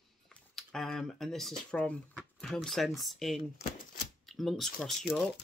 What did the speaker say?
And this is from HomeSense in Monk's Cross, York.